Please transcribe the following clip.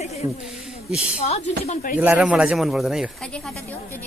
इस, यो लाएर मलाई चाहिँ मन पर्दैन यो।